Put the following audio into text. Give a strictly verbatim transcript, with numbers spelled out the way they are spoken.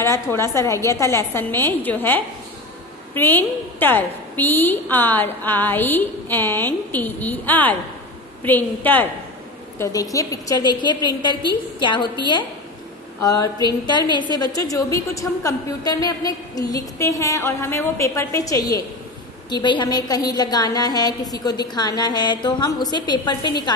हमारा थोड़ा सा रह गया था लेसन में जो है printer, P R I N T E R, printer. तो देखिए पिक्चर देखिए प्रिंटर की क्या होती है। और प्रिंटर में से बच्चों जो भी कुछ हम कंप्यूटर में अपने लिखते हैं और हमें वो पेपर पे चाहिए कि भाई हमें कहीं लगाना है, किसी को दिखाना है, तो हम उसे पेपर पे निकाल।